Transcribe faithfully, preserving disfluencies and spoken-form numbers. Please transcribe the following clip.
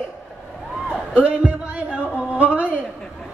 เอ้ยไม่ไหวแล้วโอ้ย